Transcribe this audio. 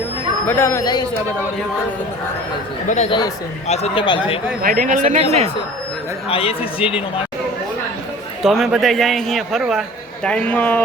બધા અમે જઈએ છીએ, આ બધા બધા જઈએ છીએ. આ સત્યપાલ છે. વાઇડ એંગલ કરી નાખ ને. આ એસએસજીડી નો માણસ. તો અમે બધા જઈએ અહીંયા ફરવા. ટાઈમ.